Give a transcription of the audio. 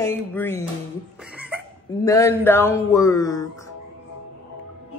Can't breathe. None don't work.